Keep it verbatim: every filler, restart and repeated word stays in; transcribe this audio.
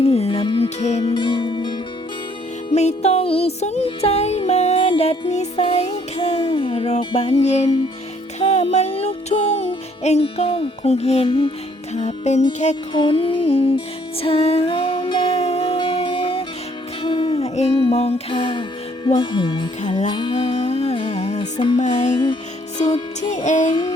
ลำเค็ญ ไม่ต้องสนใจมาดัดนิสัยข้าหรอกบานเย็น ข้ามันลูกทุ่ง เองก็คงเห็น ข้าเป็นแค่คน ชาวนา ข้าเองมองข้าว่าหัวข้าลา สมัย สุดที่เอง